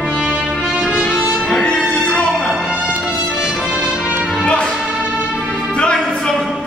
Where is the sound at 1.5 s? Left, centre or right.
Centre.